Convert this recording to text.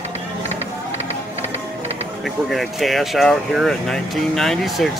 I think we're going to cash out here at 1996.